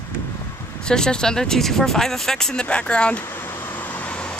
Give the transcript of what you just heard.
Search Thunder 2245 effects in the background.